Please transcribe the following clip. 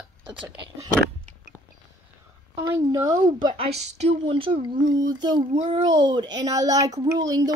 That's okay. I know, but I still want to rule the world, and I like ruling the